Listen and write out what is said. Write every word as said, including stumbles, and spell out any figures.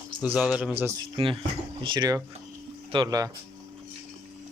Buzağlarımıza sütünü içiriyor. Dur la.